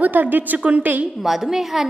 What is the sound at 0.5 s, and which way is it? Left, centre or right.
Speech, right.